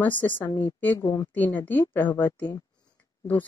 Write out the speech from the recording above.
समीपे गोमती नदी प्रवहति।